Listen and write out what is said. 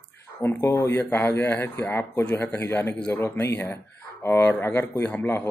उनको ये कहा गया है कि आपको जो है कहीं जाने की ज़रूरत नहीं है और अगर कोई हमला हो।